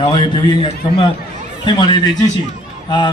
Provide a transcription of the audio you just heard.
去表演嘅，咁啊，希望你哋支持啊！